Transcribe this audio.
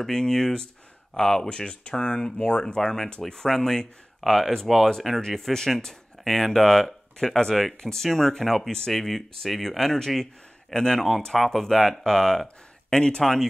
Being used, which is in turn more environmentally friendly, as well as energy efficient, and as a consumer can help you save you energy. And then on top of that, anytime you